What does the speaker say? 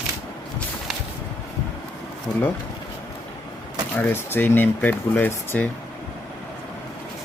হলো। আর এসছে এই নেম প্লেটগুলো এসছে।